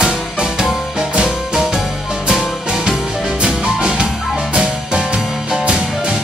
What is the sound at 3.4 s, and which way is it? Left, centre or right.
Music, centre.